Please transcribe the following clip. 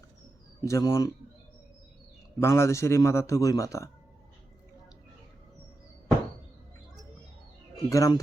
যেমন বাংলাদেশের এই মাথা থেকে ওই মাথা, গ্রাম।